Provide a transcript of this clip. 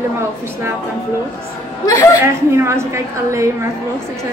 Helemaal verslaafd aan vlogs. Echt niet normaal, ze kijkt alleen maar vlogs. Ik zei